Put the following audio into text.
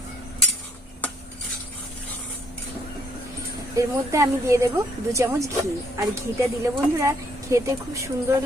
এর মধ্যে আমি দিয়ে দেব 2 চামচ ঘি। আর ঘিটা দিলে বন্ধুরা খেতে খুব সুন্দর।